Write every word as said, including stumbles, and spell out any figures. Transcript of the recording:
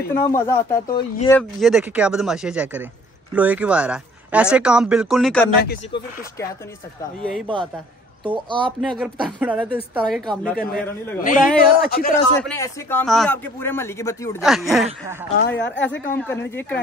इतना मजा आता है। तो ये ये देखिए क्या बदमाशी है, चेक करें, लोहे की वायर है। ऐसे काम बिल्कुल नहीं करने। किसी को फिर कुछ कह तो नहीं सकता। यही बात है। तो आपने अगर पतंग उड़ाना है तो इस तरह के काम नहीं करने। उड़ाए यार अच्छी तरह से। आपने ऐसे काम हाँ। किया, आपके पूरे मोहल्ले की बत्ती उड़ जाएगी। हाँ यार, ऐसे काम करने चाहिए।